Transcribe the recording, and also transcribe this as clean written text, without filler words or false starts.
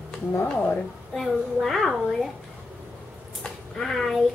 Uma hora. É uma hora. Aí.